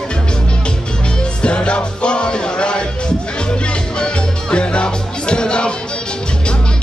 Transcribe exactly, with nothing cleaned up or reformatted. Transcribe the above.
Stand up for your right. Get up, stand up.